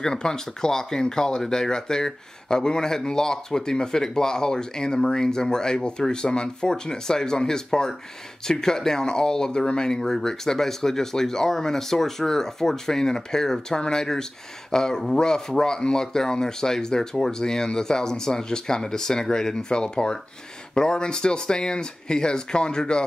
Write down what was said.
Going to punch the clock in, call it a day right there. We went ahead and locked with the Mephitic Blight Haulers and the Marines, and were able, through some unfortunate saves on his part, to cut down all of the remaining rubrics. That basically just leaves Ahriman, a Sorcerer, a Forge Fiend, and a pair of Terminators. Rough, rotten luck there on their saves there towards the end. The Thousand Suns just kind of disintegrated and fell apart. But Ahriman still stands. He has conjured